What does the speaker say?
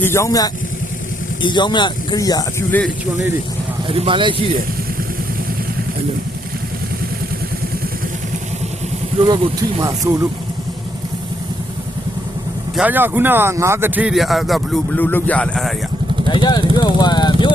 ဒီကြောင်းမြဒီကြောင်းမြကိရိယာအဖြူလေးအချွန်လေးတွေအဲဒီမှာလည်းရှိတယ်အဲ့လိုတို့ဘက်ကိုထိမှာဆိုလို့ဒါကြောင့်ခုနကငါးသထေးတွေအဲ့ဒါဘလို့ဘလို့လောက်ကြလဲအဲ့ဒါတွေက ဒါကြဒီဟိုမြို့။